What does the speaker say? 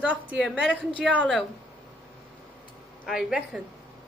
Off the American Giallo, I reckon.